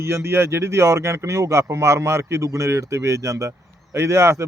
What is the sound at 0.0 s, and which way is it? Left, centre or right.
Speech, right.